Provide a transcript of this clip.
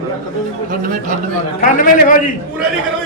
98 98۔ 98 لکھو جی۔ پورے نہیں کرو۔